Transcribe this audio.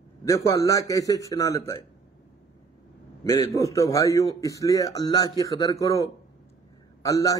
देखो अल्लाह कैसे छिना लेता है। मेरे दोस्तों भाइयों, इसलिए अल्लाह की कदर करो, अल्लाह।